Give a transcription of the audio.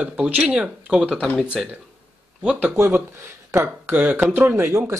получения какого-то там мицелия. Вот такой вот, как контрольная емкость.